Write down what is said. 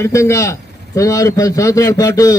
ఫలితంగా సుమారు 10 సంవత్సరాల పాటు.